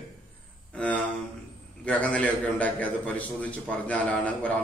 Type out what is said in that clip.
ഗ്രഹനിലയൊക്കെ ഉണ്ടാക്കി അത് പരിശോധിച്ച് പറഞ്ഞാലാണ് ഒരാൾ.